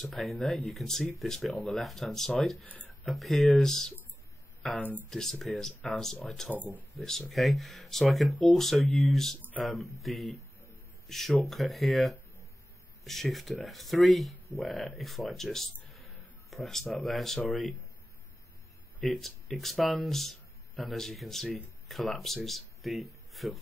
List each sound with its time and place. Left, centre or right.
0.0 s speech: centre
4.7 s speech: left
5.1 s speech: centre
18.9 s speech: centre